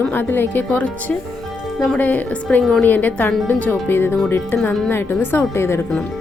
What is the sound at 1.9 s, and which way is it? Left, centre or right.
A woman's voice, left.